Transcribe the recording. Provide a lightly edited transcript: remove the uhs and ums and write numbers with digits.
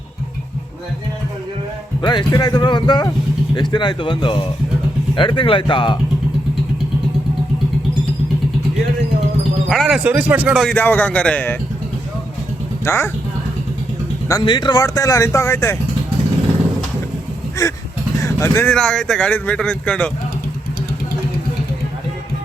Bro, ಎಷ್ಟು ದಿನ ಆಯ್ತು ಬ್ರೋ ಬಂದು? ಎಷ್ಟು ದಿನ ಆಯ್ತು ಬಂದು? 2 ತಿಂಗಳಾಯ್ತಾ? ಅಣ್ಣ, ನಾನು ಸರ್ವಿಸ್ ಮಾಡಿಸ್ಕೊಂಡು ಹೋಗಿದ್ದೆ ಯಾವಾಗ ಹಂಗಾರೆ? ಹಾ, ನನ್ನ ಮೀಟ್ರ್ ಮಾಡ್ತಾ ಇಲ್ಲ, ನಿಂತೋಗೈತೆ. 15 ದಿನ ಆಗೈತೆ ಗಾಡಿದ ಮೀಟ್ರ್ ನಿಂತ್ಕೊಂಡು.